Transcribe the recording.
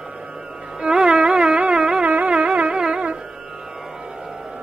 (no speech)